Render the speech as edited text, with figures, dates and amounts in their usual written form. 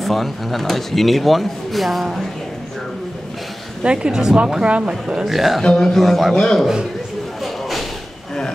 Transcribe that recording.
Fun, isn't that nice? You need one? Yeah. They could just walk around like this. Yeah. Hello, hello, hello.